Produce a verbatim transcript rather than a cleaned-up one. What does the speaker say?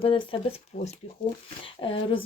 Робили все без поспіху. Е,